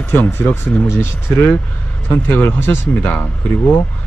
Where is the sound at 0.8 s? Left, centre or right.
Left.